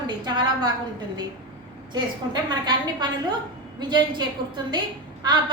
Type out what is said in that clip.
చాలా బాగుంటుంది. చేసుకుంటే మనకి అన్ని పనులు విజయం చేకూరుతుంది. ఆ.